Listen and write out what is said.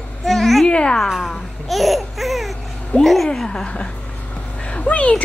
Yeah. Yeah. What are you